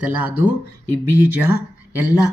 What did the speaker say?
ಅದು ಈ ಬೀಜ ಎಲ್ಲ.